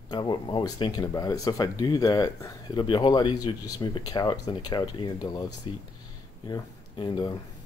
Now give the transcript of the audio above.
I'm always thinking about it. So if I do that, it'll be a whole lot easier to just move a couch than a couch and a love seat, you know? And